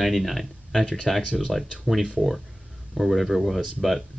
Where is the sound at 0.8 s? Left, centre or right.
Centre.